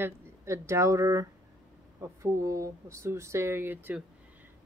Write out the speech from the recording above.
A doubter, a fool, a soothsayer, you too.